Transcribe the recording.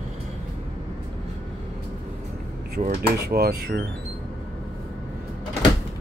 Drawer dishwasher.